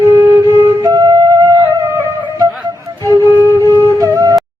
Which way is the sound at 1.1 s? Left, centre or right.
Right.